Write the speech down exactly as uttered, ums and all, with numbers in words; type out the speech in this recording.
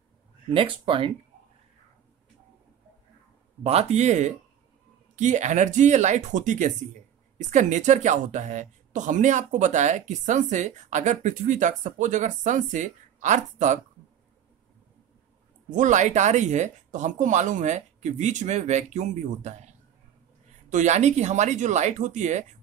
Next point, बात यह है कि एनर्जी या लाइट होती कैसी है, इसका नेचर क्या होता है। तो हमने आपको बताया कि सन से अगर पृथ्वी तक, सपोज अगर सन से अर्थ तक वो लाइट आ रही है तो हमको मालूम है कि बीच में वैक्यूम भी होता है। तो यानी कि हमारी जो लाइट होती है।